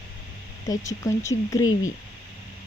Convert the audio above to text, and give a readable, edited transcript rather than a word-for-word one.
त्या चिकनची ग्रेव्ही.